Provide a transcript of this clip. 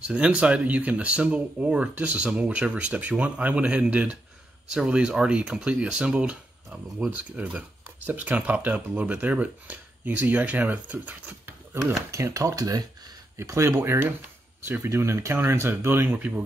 So the inside you can assemble or disassemble, whichever steps you want. I went ahead and did several of these already completely assembled. The woods or the steps kind of popped up a little bit there, but you can see you actually have a I can't talk today, a playable area. So if you're doing an encounter inside a building where people are